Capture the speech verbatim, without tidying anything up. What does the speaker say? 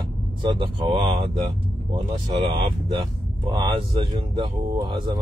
صدق وعده ونصر عبده وأعز جنده وهزم.